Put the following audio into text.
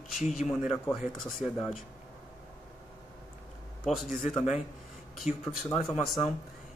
De maneira correta a sociedade. Posso dizer também que o profissional de informação